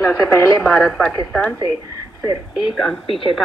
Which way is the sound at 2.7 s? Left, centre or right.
Centre.